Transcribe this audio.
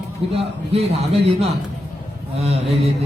พี่ถามได้ยินป่ะ เออได้ยิน